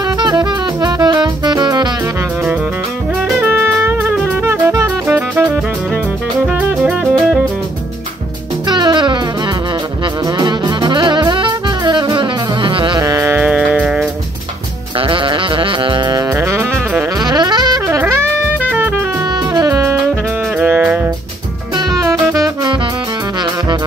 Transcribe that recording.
(no speech)